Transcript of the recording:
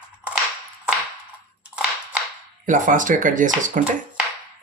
ఇలా ఫాస్ట్గా కట్ చేసేసుకుంటే.